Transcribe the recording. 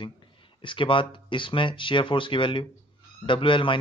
इसके बाद इसमें शेयर फोर्स की value WL।